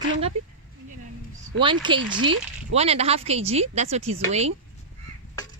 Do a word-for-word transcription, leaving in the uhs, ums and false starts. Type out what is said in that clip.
Kilo ngapi? one kilogram, one and a half kilograms. That's what he's weighing.